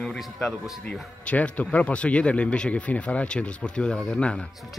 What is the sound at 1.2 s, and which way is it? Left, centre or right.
Speech, centre.